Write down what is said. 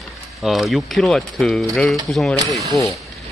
6kW를 구성을 하고 있고.